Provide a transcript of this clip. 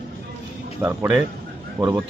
তারপরে পরবর্তী।